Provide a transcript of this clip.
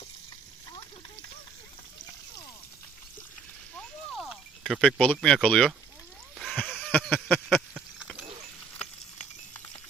Köpek balık mı yakalıyor?